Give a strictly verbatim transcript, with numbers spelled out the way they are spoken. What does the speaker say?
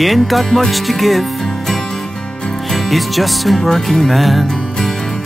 Ain't got much to give. He's just a working man.